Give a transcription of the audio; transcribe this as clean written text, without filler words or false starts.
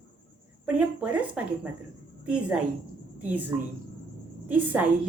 पण या परसबागेत मात्र ती जाई, ती जुई, ती साई.